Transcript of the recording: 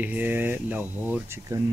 है लाहौर चिकन।